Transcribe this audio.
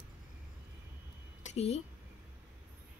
3.